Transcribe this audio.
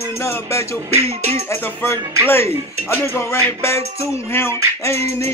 Up at your BD at the first play. I nigga ran back to him. Ain't.